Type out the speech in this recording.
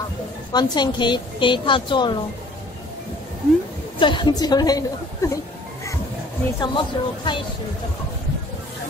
完全给他做了。嗯，这样就累了。你什么时候开始这个？